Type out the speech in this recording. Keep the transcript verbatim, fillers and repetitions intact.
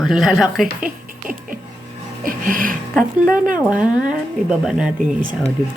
Ang lalaki. Tatlo na, one. Ibaba natin yung isa, o, diba?